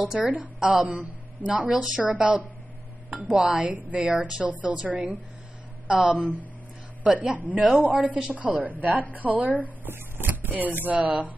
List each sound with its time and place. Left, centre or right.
0.2 s a woman's voice: right
0.6 s a woman's voice: right
1.0 s speech: right
1.7 s a woman's voice: centre
2.1 s a woman's voice: right
4.8 s a woman's voice: right
9.8 s speech: right